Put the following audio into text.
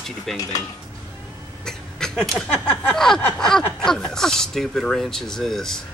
Chitty bang bang. What kind of stupid wrench is this?